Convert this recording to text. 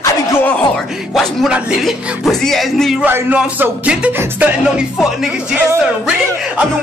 I be going hard. Watch me when I live it. Pussy ass nigga right now, I'm so gifted. Stunting on these fuck niggas, yeah, something written. I'm the